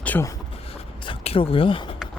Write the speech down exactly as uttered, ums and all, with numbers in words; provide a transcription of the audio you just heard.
사 킬로미터고요.